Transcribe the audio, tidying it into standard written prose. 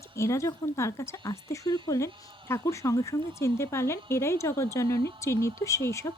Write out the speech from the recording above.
এরা যখন তার কাছে আসতে শুরু করলেন, ঠাকুর সঙ্গে সঙ্গে চিনতে পারলেন এরাই জগজ্জননীর চিহ্নিত সেই সব।